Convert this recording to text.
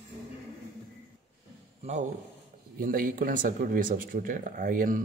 Now in the equivalent circuit we substituted IN.